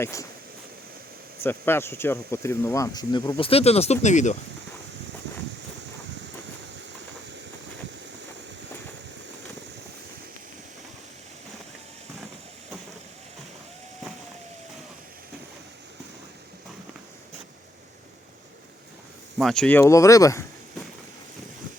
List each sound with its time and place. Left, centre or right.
0.0 s speech: centre
1.5 s speech: centre; by 4.4 s left
19.4 s speech: centre